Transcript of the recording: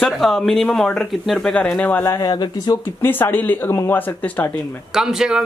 Sir minimum order कितने रुपए का रहने वाला है? अगर किसी को कितनी साड़ी मंगवा सकते हैं स्टार्टिंग में? कम से कम।